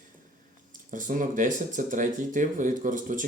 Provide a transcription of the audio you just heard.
Рисунок 10 – це третій тип рідкоростучих.